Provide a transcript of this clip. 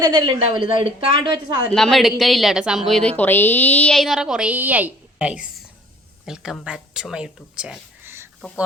തന്നെ ഉണ്ടാവില്ല, ഇത് എടുക്കാണ്ട് വെച്ച സാധനം. നമ്മ എടുക്കലില്ല കേട്ടോ. സംഭവം ഇത് കുറേ ആയി എന്ന് പറഞ്ഞാൽ കുറേ ആയി. Guys, welcome back to my YouTube channel. അപ്പോൾ.